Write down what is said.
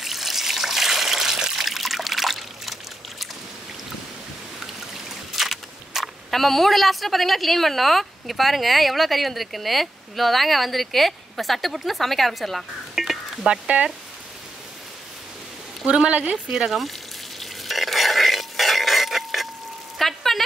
நம்ம 3 லாஸ்டர் பார்த்தீங்களா க்ளீன் பண்ணோம். இங்கே பாருங்க எவ்வளோ கறி வந்திருக்குன்னு. இவ்வளோதாங்க வந்திருக்கு. இப்போ சட்டு புட்டுன்னு சமைக்க ஆரம்பிச்சிடலாம். பட்டர், குருமிளகு, சீரகம், கட் பண்ண.